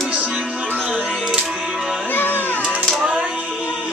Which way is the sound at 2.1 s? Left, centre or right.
Left.